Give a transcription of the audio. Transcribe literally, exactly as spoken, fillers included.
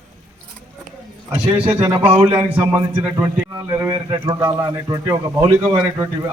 అశేష జనబాహుళ్యానికి సంబంధించినటువంటి నెరవేరేటట్లు ఉండాలా అనేటువంటి ఒక మౌలికమైనటువంటి.